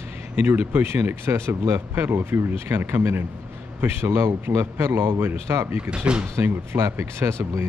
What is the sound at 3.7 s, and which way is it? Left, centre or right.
Speech, right.